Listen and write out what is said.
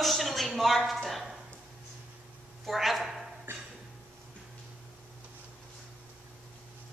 Emotionally marked them forever.